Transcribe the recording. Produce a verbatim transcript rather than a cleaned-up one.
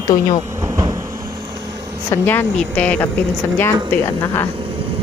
ตัวยก สัญญาณบีบแตรก็เป็นสัญญาณเตือนนะคะ